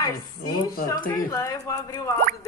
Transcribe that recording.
Darci Chambellan, eu vou abrir o áudio.